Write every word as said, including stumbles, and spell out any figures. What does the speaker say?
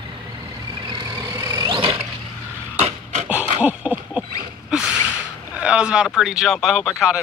Oh, that was not a pretty jump. I hope I caught it.